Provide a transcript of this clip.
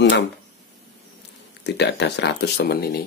Tidak ada 100 teman ini.